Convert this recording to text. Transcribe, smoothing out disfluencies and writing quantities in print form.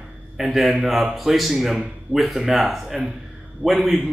and then placing them with the math. And when we've